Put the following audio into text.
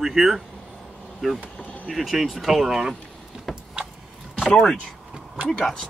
Over here, you can change the color on them. Storage. We got